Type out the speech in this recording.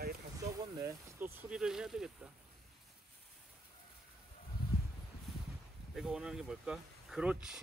이게 다 썩었네. 또 수리를 해야 되겠다. 내가 원하는 게 뭘까? 그렇지.